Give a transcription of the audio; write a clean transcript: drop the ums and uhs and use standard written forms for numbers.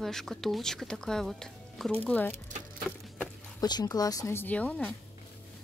Шкатулочка такая вот круглая. Очень классно сделана.